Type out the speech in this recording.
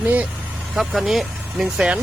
นี้ครับคันนี้